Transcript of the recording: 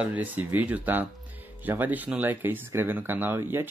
Desse vídeo, tá? Já vai deixando o like aí, se inscrever no canal e